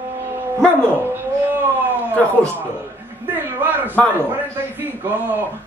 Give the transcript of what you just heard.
¡Vamos! ¡Qué justo! Del Barça. ¡Vamos! 45.